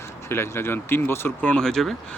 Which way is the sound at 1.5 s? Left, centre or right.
Centre.